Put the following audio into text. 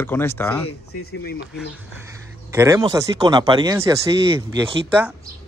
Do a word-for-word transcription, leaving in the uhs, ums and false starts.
Con esta, ¿eh? Sí, sí, sí, me imagino. Queremos así con apariencia así viejita.